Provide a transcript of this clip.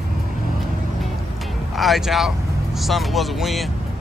All right, y'all. Summit was a win.